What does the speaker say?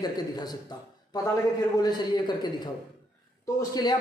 करके दिखा सकता, पता लगे फिर बोले सर ये करके दिखाओ। तो उसके लिए आप।